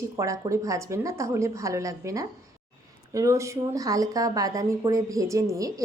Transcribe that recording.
কড়া করে ভাজবেন না, তাহলে ভালো লাগবে না। রসুন হালকা বাদামি করে ভেজে নিয়ে।